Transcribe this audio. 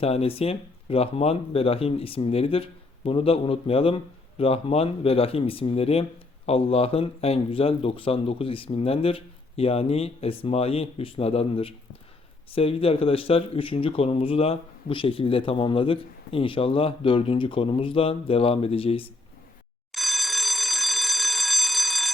Tanesi Rahman ve Rahim isimleridir. Bunu da unutmayalım. Rahman ve Rahim isimleri Allah'ın en güzel 99 ismindendir. Yani Esma-i Hüsna'dandır. Sevgili arkadaşlar, 3. konumuzu da bu şekilde tamamladık. İnşallah 4. konumuzla devam edeceğiz.